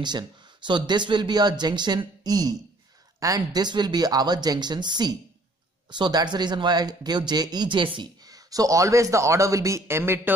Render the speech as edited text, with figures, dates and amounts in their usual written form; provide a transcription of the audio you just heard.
So this will be our junction E and this will be our junction C. So that's the reason why I gave JEJC. So always the order will be emitter.